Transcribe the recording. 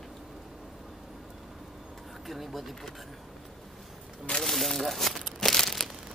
Terakhir nih buat liputan. Malam udah enggak.